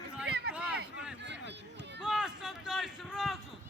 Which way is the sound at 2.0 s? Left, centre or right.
Centre.